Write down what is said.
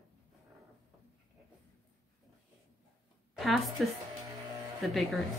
Past the bigger